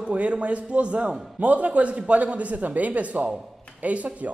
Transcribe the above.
Ocorrer uma explosão. Uma outra coisa que pode acontecer também, pessoal, é isso aqui, ó.